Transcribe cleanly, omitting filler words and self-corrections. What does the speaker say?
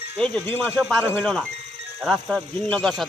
এই যে 2 মাসও পার হইল না, রাস্তার জীর্ণ দশা।